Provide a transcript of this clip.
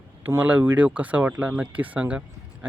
तुम्हाला व्हिडिओ कसा वाटला नक्कीच सांगा.